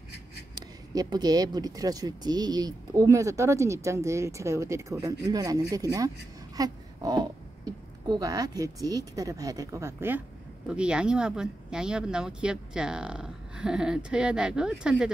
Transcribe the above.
예쁘게 물이 들어줄지. 오면서 떨어진 잎장들 제가 여기다 이렇게 올려놨는데 그냥 입고가 될지 기다려 봐야 될 것 같고요. 여기 양이화분 너무 귀엽죠? 초연하고 천대도.